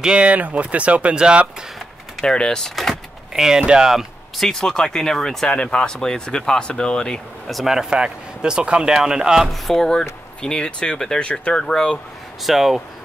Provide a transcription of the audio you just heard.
Again, if this opens up, there it is. And seats look like they've never been sat in, possibly. It's a good possibility. As a matter of fact, this will come down and up forward if you need it to, but there's your third row. So.